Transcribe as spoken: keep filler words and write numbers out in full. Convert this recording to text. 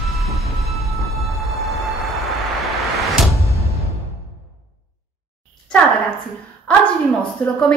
Ciao ragazzi, oggi vi mostro come